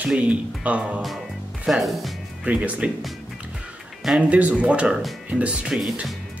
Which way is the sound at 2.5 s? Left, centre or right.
Centre.